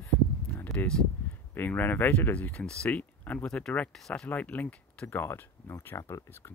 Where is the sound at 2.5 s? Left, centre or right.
Centre.